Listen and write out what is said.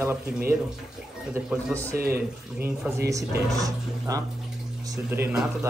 Ela primeiro, para depois você vir fazer esse teste, tá? Você drenar toda